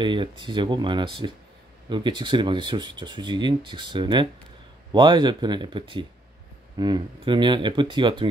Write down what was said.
A의 t제곱 마이너스 1 이렇게 직선의 방정식 세울 수 있죠. 수직인 직선의 y절편은 ft. 그러면 ft 같은